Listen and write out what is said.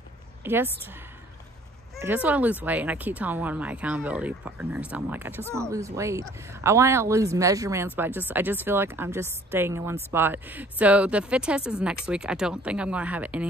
I just want to lose weight, and I keep telling one of my accountability partners, I'm like, I just want to lose weight. I want to lose measurements, but I just feel like I'm just staying in one spot. So the fit test is next week. I don't think I'm going to have any.